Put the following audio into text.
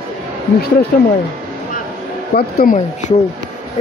Nos três tamanhos. Quatro tamanhos, show.